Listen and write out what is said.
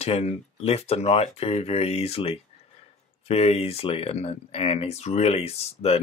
turn left and right very, very easily. Very easily, and he's really, the